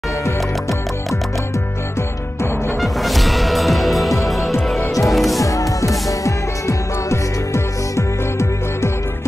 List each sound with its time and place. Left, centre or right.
2.8 s music: centre
5.4 s music: left